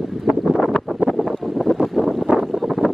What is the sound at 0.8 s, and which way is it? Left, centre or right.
Wind noise, centre.